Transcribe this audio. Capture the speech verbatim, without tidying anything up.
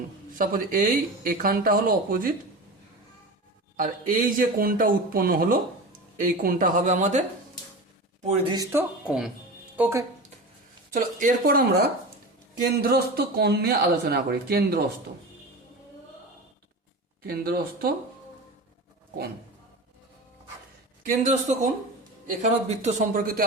Suppose এই এখানটা হলো অপোজিট, আর এই যে কোণটা উৎপন্ন হলো, এই কোণটা হবে আমাদের পরিধিস্থ কোণ। ওকে, চলো এরপর আমরা কেন্দ্রস্থ কোণ নিয়ে আলোচনা করি। কেন্দ্রস্থ কেন্দ্রস্থ কোণ কেন্দ্রস্থ কোণ এখানেও বৃত্ত সম্পর্কিত।